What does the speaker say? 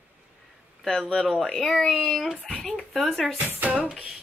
The little earrings. I think those are so